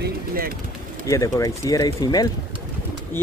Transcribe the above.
ये देखो गाइस, ये रही फीमेल।